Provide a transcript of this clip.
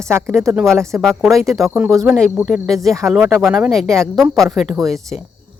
চাকরিতে নেওয়া লাগছে বা কড়াইতে, তখন বুঝবেন এই বুটের যে হালুয়াটা বানাবেন এটা একদম পারফেক্ট হয়েছে।